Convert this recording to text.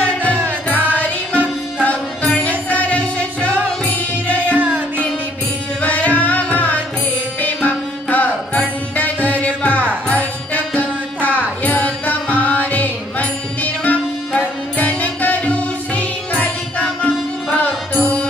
ધારીમાં કંકણ સરસ શોભી રહ્યા, બિંદી બીજવરા માથે પેમાં અખંડ ગરબા અષ્ટક થાય તમારે મંદિરમાં. વંદન કરું શ્રી કાલિકામાં ભક્તો.